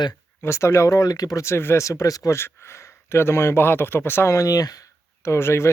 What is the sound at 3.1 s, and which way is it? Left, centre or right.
Speech, left.